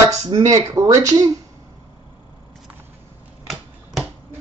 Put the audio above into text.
Nick Ritchie.